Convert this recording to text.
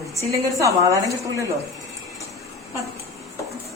ഒഴിച്ചില്ലെങ്കിൽ ഒരു സമാധാനം കിട്ടൂലല്ലോ.